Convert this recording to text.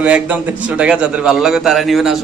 একদম 150 টাকা, যাদের ভালো লাগে তারা নেবেন।